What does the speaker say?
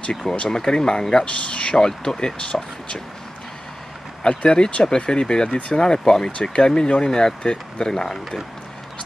Appiccicoso, ma che rimanga sciolto e soffice. Al terriccio è preferibile addizionare pomice, che è il migliore inerte drenante.